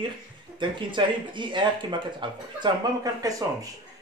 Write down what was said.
كينتهي ب IR كما كتعرفوا، حتى هما ما كنقيسهمش.